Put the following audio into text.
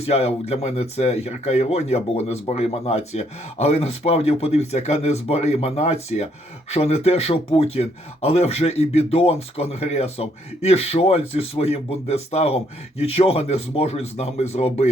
Для мене це гірка іронія була, незборима нація. Але насправді подивіться, яка незборима нація, що не те, що Путін, але вже і Бідон з Конгресом, і Шольц зі своїм Бундестагом нічого не зможуть з нами зробити.